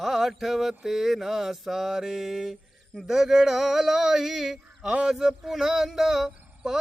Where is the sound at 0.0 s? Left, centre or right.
Centre.